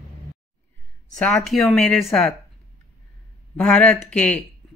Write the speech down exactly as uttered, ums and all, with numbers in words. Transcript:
साथियों, मेरे साथ भारत के।